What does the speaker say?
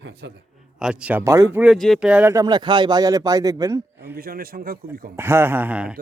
হ্যাঁ, সাদা। আচ্ছা, বারুইপুরের যে পেয়ারাটা আমরা খাই, বাজারে পাই দেখবেন, এবং বিছানের সংখ্যা খুবই কম। হ্যাঁ হ্যাঁ হ্যাঁ।